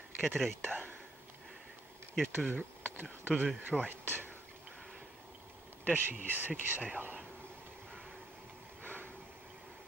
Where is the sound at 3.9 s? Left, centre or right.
Right.